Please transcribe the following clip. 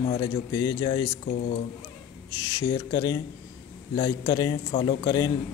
हमारे जो पेज है इसको शेयर करें, लाइक करें, फॉलो करें।